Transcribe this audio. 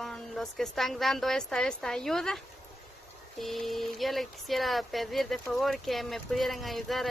Los que están dando esta ayuda, y yo le quisiera pedir de favor que me pudieran ayudar.